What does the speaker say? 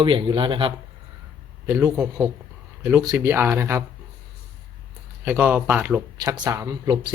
เหวี่ยงอยู่แล้วนะครับ เป็นลูก 66 เป็นลูก CBR นะครับ แล้วก็ปาดหลบชัก 3 หลบ